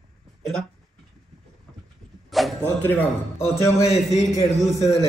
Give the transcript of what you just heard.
El postre, vamos. Os tengo que decir que el dulce de leche.